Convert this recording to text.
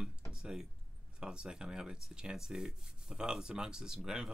So Father's Day coming up, it's a chance to the fathers amongst us and grandfathers.